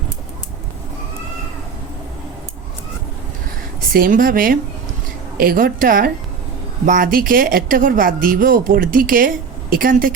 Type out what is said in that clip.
সেমভাবে এ ঘরটার বাঁ দিকে একটা ঘর বাদ দিব, ওপর দিকে এখান থেকে।